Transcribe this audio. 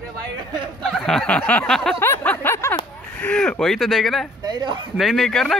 वही तो देखना है। नहीं नहीं करना।